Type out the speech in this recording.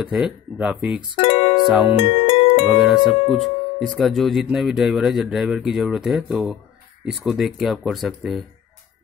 है, graphics, sound वगैरह सब कुछ। इसका जो जितना भी ड्राइवर है, जो ड्राइवर की ज़रूरत है तो इसको देख के आप कर सकते हैं।